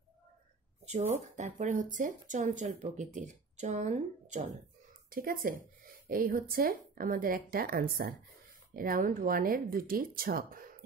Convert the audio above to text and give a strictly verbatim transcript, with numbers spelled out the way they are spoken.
চোখ, তারপরে হচ্ছে চঞ্চল প্রকৃতির, চঞ্চল। ঠিক আছে, এই হচ্ছে আমাদের একটা আনসার, রাউন্ড ওয়ানের দুটি ছক।